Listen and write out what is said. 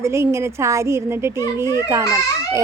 അതിലിങ്ങനെ ചാരി ഇരുന്നിട്ട് TV കാണണം.